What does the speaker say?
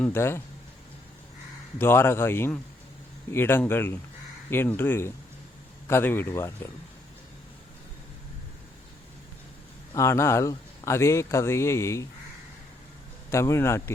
அந்த துவாரகையின் இடங்கள் என்று கதைவிடுவார்கள். ஆனால் அதே கதையை தமிழ்நாட்டில்.